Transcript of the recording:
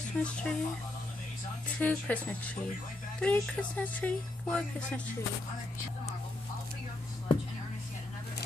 Christmas tree, 2 Christmas tree, 3 Christmas tree, 4 Christmas tree.